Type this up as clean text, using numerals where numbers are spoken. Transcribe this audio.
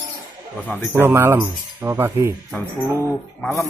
Terus nanti 10 malam atau pagi? Jam 10 malam.